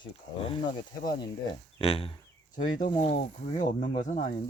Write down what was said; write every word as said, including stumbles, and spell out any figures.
겁나게 태반인데 예. 저희도 뭐 그게 없는 것은 아닌데.